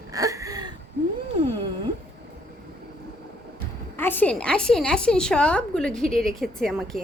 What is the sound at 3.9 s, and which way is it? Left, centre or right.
A woman's voice, centre.